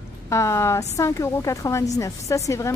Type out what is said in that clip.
À 5,99 €. Ça, c'est vraiment